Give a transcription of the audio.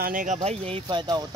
आने का भाई यही फ़ायदा होता।